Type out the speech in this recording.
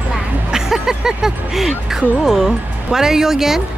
Cool. What are you again?